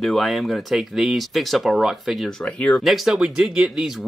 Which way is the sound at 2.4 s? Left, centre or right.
Centre.